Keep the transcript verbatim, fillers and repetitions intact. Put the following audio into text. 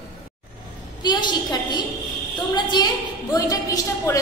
প্রিয় শিক্ষার্থী, তোমরা যে বইটা পৃষ্ঠা পড়ে।